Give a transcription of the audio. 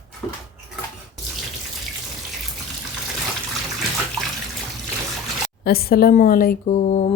আসসালামু আলাইকুম।